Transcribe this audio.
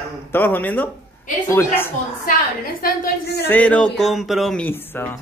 ¿Estabas durmiendo? Eres un irresponsable, no están todo el día de la Cero compromiso.